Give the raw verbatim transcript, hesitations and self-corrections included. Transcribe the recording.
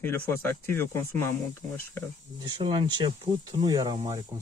Ele au fost active, au consumat mult în orice caz. Deși la început nu era mare.